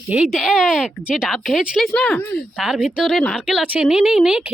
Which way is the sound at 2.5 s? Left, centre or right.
Centre.